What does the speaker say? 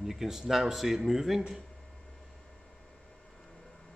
You can now see it moving.